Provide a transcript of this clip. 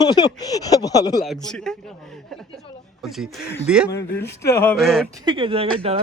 ভালো লাগছে। বলছি দিয়ে মানে রিলসটা হবে ঠিক আছে জায়গায়।